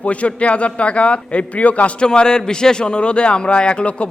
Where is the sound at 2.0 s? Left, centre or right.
Centre.